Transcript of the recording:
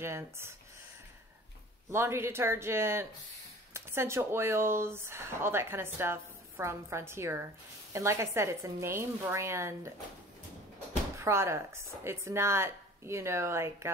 Laundry detergent, essential oils, all that kind of stuff from Frontier. And like I said, it's a name brand products. It's not, you know, like